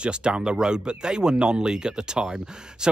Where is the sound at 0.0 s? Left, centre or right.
Right.